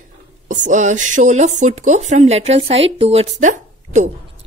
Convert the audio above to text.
Sole of foot को from lateral side towards the toe.